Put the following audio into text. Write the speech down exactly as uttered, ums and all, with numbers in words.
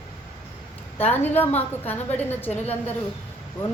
దానిలో మాకు కనబడిన జనులందరూ.